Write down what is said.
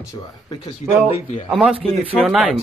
To her because you don't live here. I'm asking you for your name.